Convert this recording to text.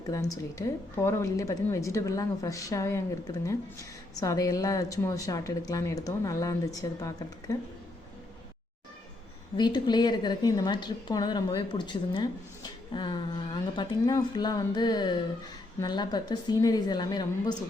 இருக்குதான்னு சொல்லிட்டு போகிற வழியிலே பார்த்திங்கன்னா வெஜிடபிள்லாம் அங்கே ஃப்ரெஷ்ஷாகவே அங்கே இருக்குதுங்க. ஸோ அதையெல்லாம் சும்மா ஒரு ஷார்ட் எடுக்கலான்னு எடுத்தோம். நல்லா இருந்துச்சு அது பார்க்குறதுக்கு. வீட்டுக்குள்ளேயே இருக்கிறதுக்கு இந்த மாதிரி ட்ரிப் போனது ரொம்பவே பிடிச்சிதுங்க. அங்கே பார்த்திங்கன்னா ஃபுல்லாக வந்து நல்லா பார்த்தா சீனரிஸ் எல்லாமே ரொம்ப சூப்பராக.